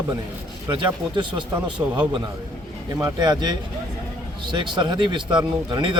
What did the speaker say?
બને, પ્રજા પોતે સ્વચ્છતાનો સ્વભાવ બનાવે એ માટે આજે શેખ સરહદી વિસ્તારનું ધરણીધર.